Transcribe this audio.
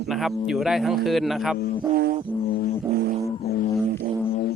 นะครับ อยู่ได้ทั้งคืนนะครับ